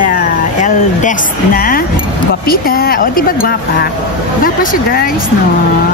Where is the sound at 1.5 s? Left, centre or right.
Left.